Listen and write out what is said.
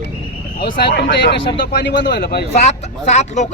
अहो साहेब, तुमच्या एका शब्दात पाणी बंद व्हायला पाहिजे. सात सात लोक.